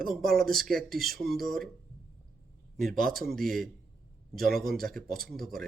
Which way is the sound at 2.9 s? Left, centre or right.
Right.